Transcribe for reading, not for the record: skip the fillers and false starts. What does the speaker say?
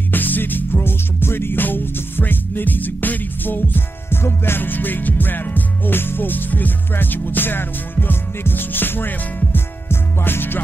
The city grows from pretty hoes to frank nitties and gritty foes. Gun battles rage and rattle. Old folks feeling fragile tattle on young niggas who scramble. Bodies drop.